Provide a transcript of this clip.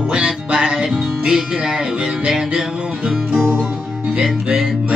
When I spy, big night will land the moon to school. That bad.